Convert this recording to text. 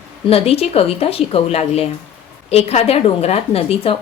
नदीची कविता शिकवू लागल्या. एखाद्या डोंगरात नदीचा.